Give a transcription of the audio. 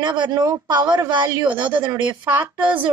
என்ன வரணும்? Power value, அதாவது அதனுடைய ஃபேக்டர்ஸ்.